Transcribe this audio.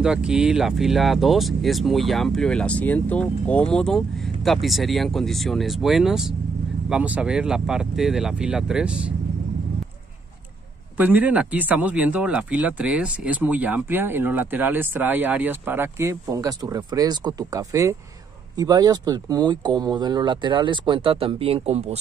Aquí la fila 2 es muy amplio el asiento, cómodo, tapicería en condiciones buenas. Vamos a ver la parte de la fila 3. Pues miren, aquí estamos viendo la fila 3, es muy amplia. En los laterales trae áreas para que pongas tu refresco, tu café y vayas pues muy cómodo. En los laterales cuenta también con